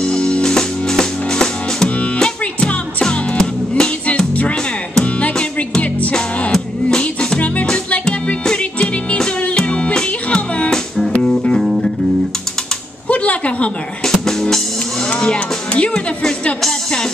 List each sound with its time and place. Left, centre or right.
0.0 s music: centre
5.0 s music: left
6.5 s music: centre
11.6 s music: centre
13.1 s a sound: left
14.0 s music: centre
15.9 s music: centre